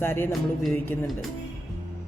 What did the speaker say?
നമ്മൾ ഉപയോഗിക്കുന്നുണ്ട്.